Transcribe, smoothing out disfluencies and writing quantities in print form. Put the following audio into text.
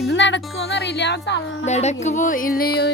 ഇത് നടക്കുമോന്നറിയില്ല. നടക്കുമോ ഇല്ലയോ?